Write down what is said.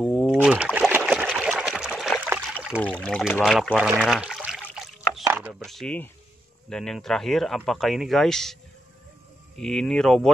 Tuh, mobil balap warna merah sudah bersih. Dan yang terakhir, apakah ini guys? Ini robot.